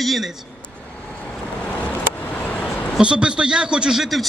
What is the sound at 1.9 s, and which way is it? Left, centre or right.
Vehicle, left.